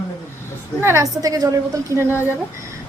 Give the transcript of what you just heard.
না, রাস্তা থেকে জলের বোতল কিনে নেওয়া যাবে।